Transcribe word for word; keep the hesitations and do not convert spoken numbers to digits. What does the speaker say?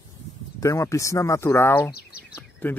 Tem uma piscina natural, tem